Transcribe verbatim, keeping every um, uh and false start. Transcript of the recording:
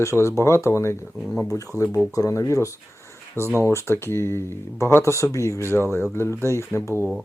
Залишилось багато, вони, мабуть, коли був коронавірус, знову ж таки, багато собі їх взяли, а для людей їх не було.